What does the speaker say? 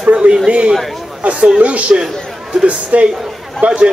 Desperately need a solution to the state budget.